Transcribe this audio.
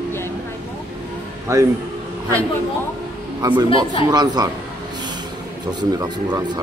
Dạ em 21. 21, 21, 21살. 좋습니다. 21살.